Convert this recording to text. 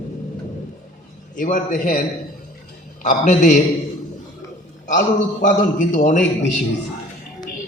এবার দেখেন আপনাদের আলুর উৎপাদন কিন্তু অনেক বেশি হয়েছে।